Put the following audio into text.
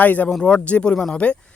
Size এবং rod যে পরিমাণ হবে।